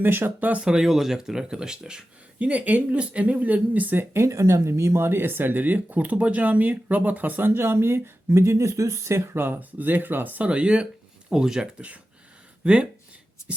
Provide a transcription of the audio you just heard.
Meşatta Sarayı olacaktır arkadaşlar. Yine Endülüs Emevilerinin ise en önemli mimari eserleri Kurtuba Camii, Rabat Hasan Camii, Medinetü Zehra Sarayı olacaktır. Ve